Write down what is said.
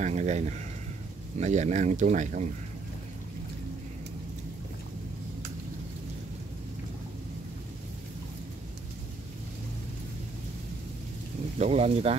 Ăn ở đây nè, nãy giờ nó ăn ở chỗ này không. Đổ lên như ta.